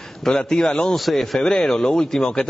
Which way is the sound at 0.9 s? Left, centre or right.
Centre.